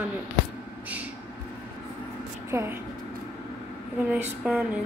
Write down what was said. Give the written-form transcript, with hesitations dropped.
Okay. You're gonna spawn in.